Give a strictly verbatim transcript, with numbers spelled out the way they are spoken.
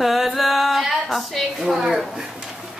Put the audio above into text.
Tada! At Shay Carl.